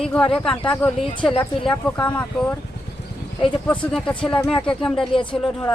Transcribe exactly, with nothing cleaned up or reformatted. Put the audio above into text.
ঘরে কাঁটা গলি, ছেলে পিলা, পোকা মাকড়। এই যে পরশু দিন একটা ছেলে মেয়েকে কেমড়ে নিয়েছিল ঢোড়া।